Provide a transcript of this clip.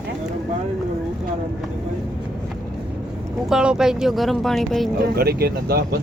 ઉકાળો પાઈ ગયો, ગરમ પાણી પાઈ ગયો. ઘડીક એને 10.